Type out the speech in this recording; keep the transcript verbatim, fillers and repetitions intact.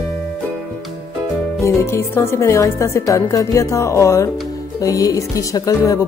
ये देखिए, इस तरह से मैंने आहिस्ता से टर्न कर लिया था और ये इसकी शक्ल जो है वो।